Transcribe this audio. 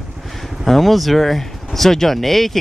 Vamos ver. Sou Johnny.